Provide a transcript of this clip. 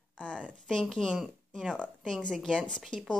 thinking, you know, things against people.